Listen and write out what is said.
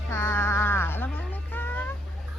ค่ะระวังนะคะ